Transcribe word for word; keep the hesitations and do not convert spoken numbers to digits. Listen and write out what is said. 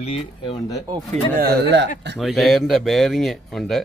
ഉണ്ട്, പിന്നെ അല്ല, ടയറിന്റെ ബെയറിങ് ഉണ്ട്.